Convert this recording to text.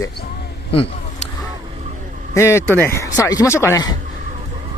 うん。さあ行きましょうかね。